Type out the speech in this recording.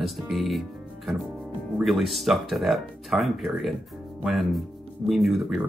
Is to be kind of really stuck to that time period when we knew that we were